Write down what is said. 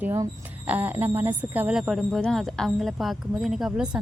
நான் மனசு கவலைப்படும் போதும் அது அவங்கள பார்க்கும்போது எனக்கு அவ்வளோ.